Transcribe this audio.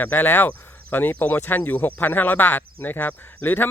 ได้แล้ว ตอนนี้โปรโมชั่นอยู่ 6,500 บาทนะครับหรือถ้า